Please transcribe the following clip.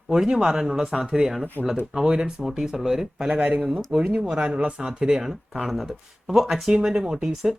ഒഴിഞ്ഞു മാറാനുള്ള സാധ്യതയാണ് ഉള്ളത്. അവോയ്ഡൻസ് മോട്ടീവ്സ് ഉള്ളവർ പല കാര്യങ്ങളിൽ നിന്നും ഒഴിഞ്ഞു മാറാനുള്ള സാധ്യതയാണ് കാണുന്നത്. അപ്പോൾ അച്ചീവ്മെന്റ് മോട്ടീവ്സ്